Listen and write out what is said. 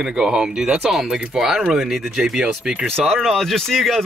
Gonna go home, dude. That's all I'm looking for. I don't really need the JBL speaker, so I don't know. I'll just see you guys.